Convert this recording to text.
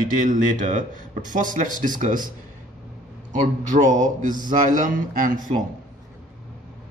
Detail later, but first let's discuss or draw the xylem and phloem.